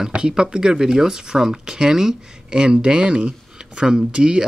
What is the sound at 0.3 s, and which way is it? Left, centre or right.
Speech, centre.